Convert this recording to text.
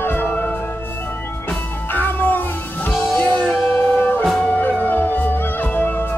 I'm gonna get it.